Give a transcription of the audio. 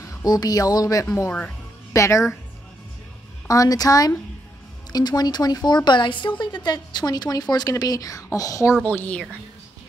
will be a little bit more better on the time in 2024, but I still think that 2024 is going to be a horrible year.